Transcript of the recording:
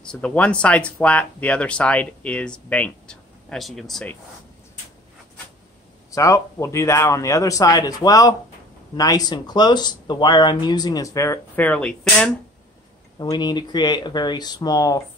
So the one side's flat, the other side is banked, as you can see. So we'll do that on the other side as well. Nice and close. The wire I'm using is fairly thin, and we need to create a very small